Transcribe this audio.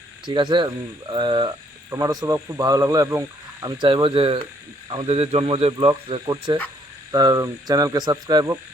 ঠিক আছে, তোমারও স্বভাব খুব ভালো লাগলো এবং আমি চাইবো যে আমাদের যে জন্মজয় ব্লগ যে করছে তার চ্যানেলকে সাবস্ক্রাইব হোক।